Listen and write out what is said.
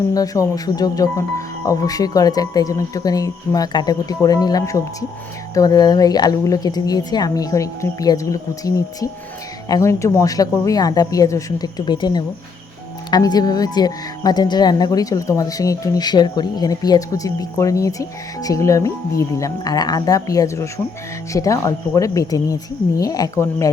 সুন্দর সুযোগ যখন অবশ্যই করা যাক, তাই জন্য একটুখানি কাটাকুটি করে নিলাম সবজি। তোমাদের দাদাভাই আলুগুলো কেটে দিয়েছে, আমি এখন একটু পেঁয়াজগুলো কুচিয়ে নিচ্ছি। এখন একটু মশলা করবো, এই আদা পেঁয়াজ রসুনটা একটু বেটে নেব। আমি যেভাবে যে মাটনটা রান্না করি চলো তোমাদের সঙ্গে একটুখানি শেয়ার করি। এখানে পেঁয়াজ কুচি দিক করে নিয়েছি, সেগুলো আমি দিয়ে দিলাম। আর আদা পেঁয়াজ রসুন সেটা অল্প করে বেটে নিয়েছি, নিয়ে এখন।